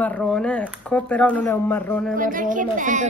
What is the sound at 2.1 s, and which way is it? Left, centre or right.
Speech, right.